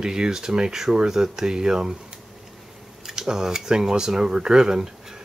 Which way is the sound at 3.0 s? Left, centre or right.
Centre.